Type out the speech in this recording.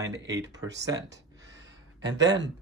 98%. And then